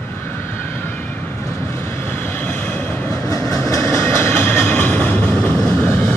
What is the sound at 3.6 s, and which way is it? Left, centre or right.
Train, left.